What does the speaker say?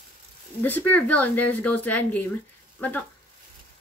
The superior villain there goes to endgame. But